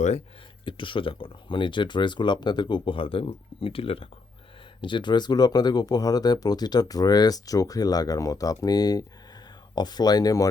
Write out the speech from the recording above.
একটু সোজা করো, মানে যে ড্রেসগুলো আপনাদেরকে উপহার দেয়, মিডিলে রাখো। যে ড্রেসগুলো আপনাদেরকে উপহার দেয় প্রতিটা ড্রেস চোখে লাগার মতো। আপনি অফলাইনে।